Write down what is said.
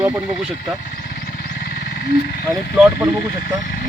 पण बघू शकता आणि प्लॉट पण बघू शकता.